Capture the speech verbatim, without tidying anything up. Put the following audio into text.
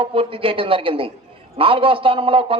పూర్తి చేయడం జరిగింది. నాలుగో స్థానంలో.